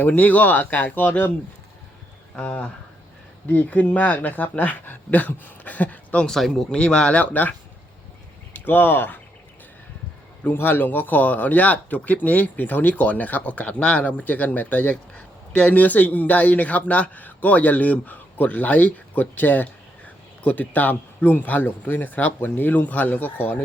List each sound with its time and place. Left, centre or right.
0.1 s speech: left
2.3 s speech: left
6.2 s speech: centre; by 7.5 s left
8.5 s speech: left
10.4 s speech: left